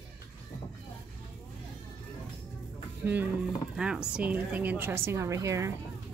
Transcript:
I don't see anything interesting over here.